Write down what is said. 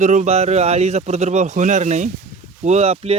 आळीचा प्रादुर्भाव होणार नाही व आपल्या.